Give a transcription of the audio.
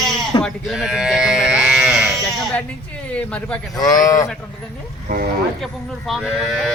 40 kilometre Jaggampeta నుంచి మర్రిపాక అండి, 5 kilometre ఉంటుందండి. RK Punganur form.